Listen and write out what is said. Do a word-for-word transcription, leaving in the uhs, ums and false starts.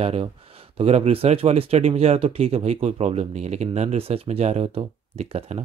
रहे हो। तो अगर आप रिसर्च वाली स्टडी में जा रहे हो तो ठीक है भाई, कोई प्रॉब्लम नहीं है, लेकिन नॉन रिसर्च में जा रहे हो तो दिक्कत है ना।